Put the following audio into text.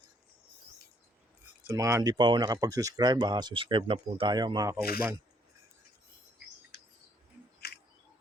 Sa mga hindi pa ako nakapag-subscribe, subscribe na po tayo, mga kauban.